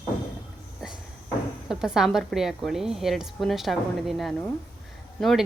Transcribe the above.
ಸ್ವಲ್ಪ ಸಾಂಬಾರು ಪುಡಿ ಹಾಕ್ಕೊಳ್ಳಿ. 2 ಸ್ಪೂನಷ್ಟು ಹಾಕ್ಕೊಂಡಿದ್ದೀನಿ ನಾನು. ನೋಡಿ.